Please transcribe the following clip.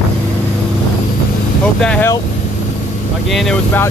Hope that helped. Again, it was about